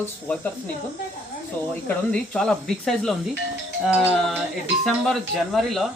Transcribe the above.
Wipers నీకు. So ఇక్కడ ఉంది, చాలా బిగ్ సైజ్లో ఉంది. డిసెంబర్ జనవరిలో.